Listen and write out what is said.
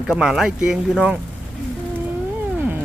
ก็มาไล่เกงพี่น้อง